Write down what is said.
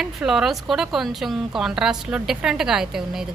And florals కూడా కొంచెం కాంట్రాస్ట్లో డిఫరెంట్గా అయితే ఉన్నాయి. ఇది.